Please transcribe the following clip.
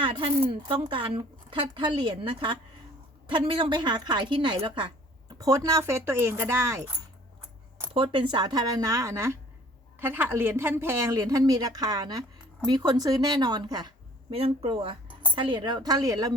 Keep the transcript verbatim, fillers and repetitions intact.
ท่านต้องการถ้าถ้าเหรียญนะคะ ท่านไม่ต้องไปหาขายที่ไหนแล้วค่ะ โพสต์หน้าเฟซตัวเองก็ได้ โพสต์เป็นสาธารณะนะ ถ้าเหรียญท่านแพงเหรียญท่านมีราคานะ มีคนซื้อแน่นอนค่ะ ไม่ต้องกลัว ถ้าเหรียญเราถ้าเหรียญเรา